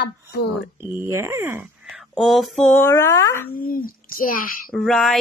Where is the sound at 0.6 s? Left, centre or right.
Centre.